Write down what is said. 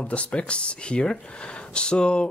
The specs here. So.